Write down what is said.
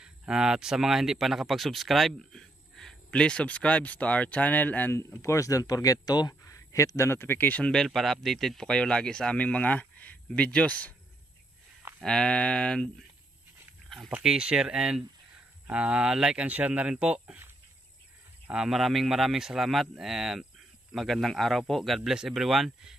At sa mga hindi pa nakapag-subscribe, please subscribe to our channel and of course don't forget to hit the notification bell para updated po kayo lagi sa aming mga videos. And paki-share and like and share na rin po. Maraming maraming salamat and magandang araw po. God bless everyone.